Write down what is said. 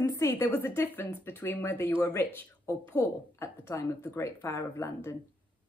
You can see there was a difference between whether you were rich or poor at the time of the Great Fire of London.